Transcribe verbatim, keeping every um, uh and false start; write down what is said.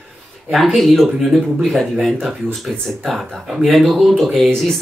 E anche lì l'opinione pubblica diventa più spezzettata. Mi rendo conto che esiste